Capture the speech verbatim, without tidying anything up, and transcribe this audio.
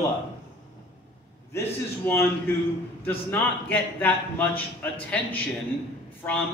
This is one who does not get that much attention from